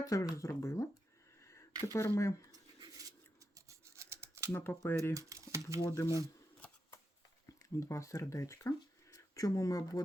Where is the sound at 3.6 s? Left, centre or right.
Right.